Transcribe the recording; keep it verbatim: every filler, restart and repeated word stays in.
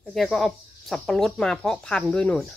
แล้วแกก็เอาสับปะรดมาเพาะพันธุ์ด้วยหนุน